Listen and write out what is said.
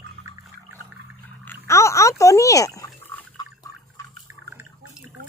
เอาตัวนี้